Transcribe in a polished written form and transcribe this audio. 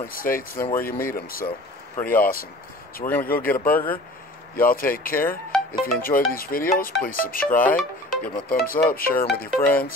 States than where you meet them, so pretty awesome. So we're going to go get a burger. Y'all take care. If you enjoy these videos, please subscribe, give them a thumbs up, share them with your friends.